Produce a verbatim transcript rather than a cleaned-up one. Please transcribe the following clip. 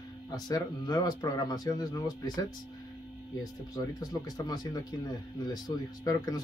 Hacer nuevas programaciones, nuevos presets. Y este, pues ahorita es lo que estamos haciendo aquí en el, en el estudio. Espero que no